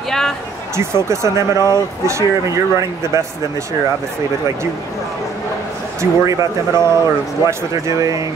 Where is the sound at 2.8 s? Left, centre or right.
Right.